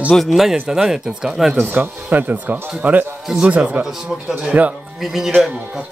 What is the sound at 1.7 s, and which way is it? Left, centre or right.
Speech, right.